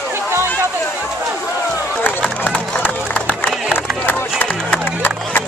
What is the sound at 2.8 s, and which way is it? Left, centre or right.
Crowd, left.